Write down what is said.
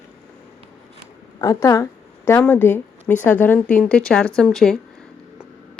आता त्यामध्ये मी साधारण 3 ते 4 चमचे.